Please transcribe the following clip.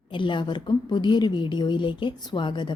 എല്ലാവർക്കും പുതിയൊരു വീഡിയോയിലേക്ക് സ്വാഗതം.